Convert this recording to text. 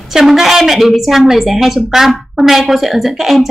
Chào mừng các em đã đến với trang loigiaihay.com. Hôm nay cô sẽ hướng dẫn các em.